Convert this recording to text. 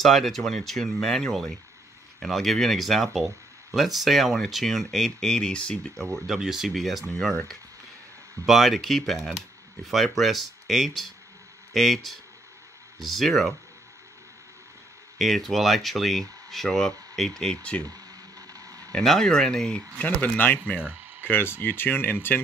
Decide that you want to tune manually, and I'll give you an example. Let's say I want to tune 880 WCBS New York by the keypad. If I press 880, it will actually show up 882. And now you're in a kind of a nightmare because you tune in 10